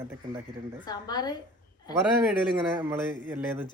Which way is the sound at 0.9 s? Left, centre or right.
Centre.